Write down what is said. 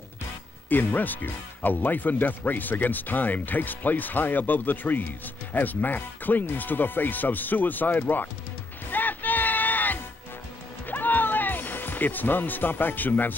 In Rescue, a life and death race against time takes place high above the trees as Matt clings to the face of Suicide Rock. Stefan! It's non-stop action and